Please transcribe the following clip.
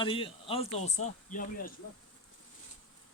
Arıyı az da olsa yavruyu açmak.